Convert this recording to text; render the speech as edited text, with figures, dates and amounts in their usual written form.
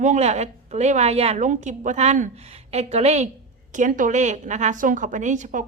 โมงแล้วแอดก็เลยว่าย่านลงคลิปบ่ทันแอดก็เลยเขียนตัวเลขนะคะส่งเข้าไปในเฉพาะ